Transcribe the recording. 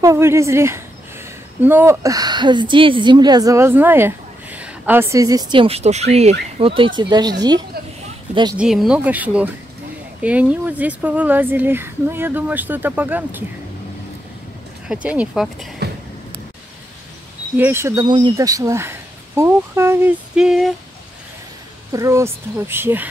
Повылезли. Но здесь земля завозная, а в связи с тем, что шли вот эти дожди, дождей много шло, и они вот здесь повылазили. Ну, я думаю, что это поганки. Хотя не факт. Я еще домой не дошла. Пуха везде. Просто вообще.